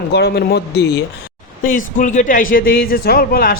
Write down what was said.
গরমের মধ্যে। তো স্কুল গেটে এসে দেখি যে সল।